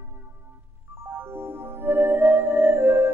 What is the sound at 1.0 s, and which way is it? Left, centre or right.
Music, right.